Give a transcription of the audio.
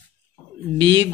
B.